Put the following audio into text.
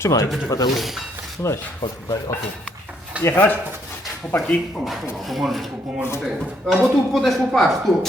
Trzymaj, Mateusz. No weź, chodź tutaj, o tu. Jechać? Chłopaki. Pomolutku, pomolutku. A bo tu podeszło, patrz, tu.